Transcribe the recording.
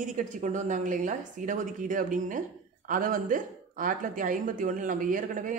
நீதி கட்சி கொண்டு வந்தாங்க இல்லைங்களா இடஒதுக்கீடு அப்படின்னு, அதை வந்து 1951 நம்ம ஏற்கனவே.